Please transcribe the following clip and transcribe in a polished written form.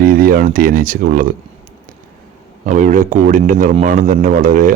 രീതിയാണ് തേനീച്ചക്കുള്ളത്. അവയുടെ കൂടിന്റെ നിർമ്മാണം തന്നെ വളരെ